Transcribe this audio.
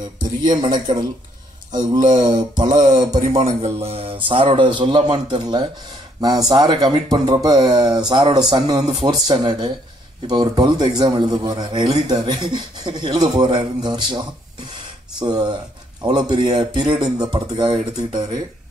பெரிய மெனக்கடல், அது உள்ள பல பரிமாணங்கள். சாரோட சொல்லாமான்னு தெரில. நான் சாரை கமிட் பண்ணுறப்ப சாரோட சன்னு வந்து 4th standard, இப்போ ஒரு 12th exam எழுத போகிறாரு, எழுதிட்டாரு, எழுத போகிறாரு இந்த வருஷம். ஸோ அவ்வளோ பெரிய பீரியட் இந்த படத்துக்காக எடுத்துக்கிட்டாரு.